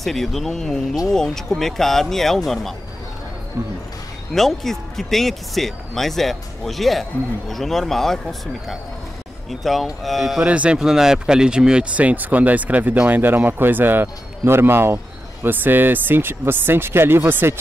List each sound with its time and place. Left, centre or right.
0.0 s speech: centre
3.6 s speech: right
4.3 s speech: centre
10.4 s speech: centre